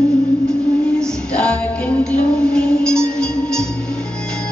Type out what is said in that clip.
Is dark and gloomy.